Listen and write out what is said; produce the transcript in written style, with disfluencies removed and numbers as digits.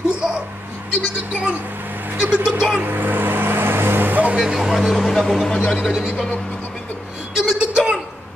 Give me the gun! Give me the gun! Dan o meti o fa doro kon, dan kon tapu a dyari, dan gi mi gun. Give me the gun!